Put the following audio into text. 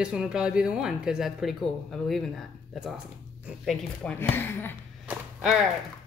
This one would probably be the one because that's pretty cool. I believe in that. That's awesome. Thank you for pointing that out. All right.